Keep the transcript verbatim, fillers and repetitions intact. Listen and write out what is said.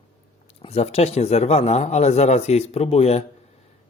Za wcześnie zerwana, ale zaraz jej spróbuję.